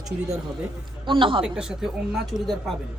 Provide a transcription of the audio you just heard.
চুড়িদার হবে, ওড়না হবে। প্রত্যেকটার সাথে ওড়না চুড়িদার পাবেন।